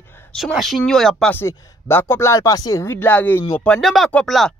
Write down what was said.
Sou machin yo y ap pase. Bakòp la al pase ri de la Reyinyon. Pandan bakòp la.